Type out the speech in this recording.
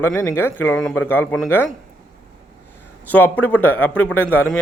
உடனே நீங்கள் கீழே நம்பருக்கு கால் பண்ணுங்கள். ஸோ அப்படிப்பட்ட இந்த அருமையான.